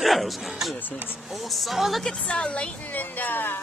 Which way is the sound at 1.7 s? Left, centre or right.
Centre.